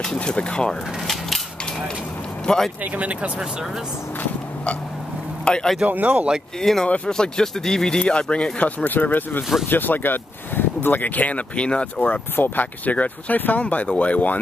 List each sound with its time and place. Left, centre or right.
0.0 s speech: centre
2.4 s speech: centre
2.8 s speech: right
5.4 s speech: centre
5.8 s speech: right
6.6 s speech: centre
12.1 s speech: left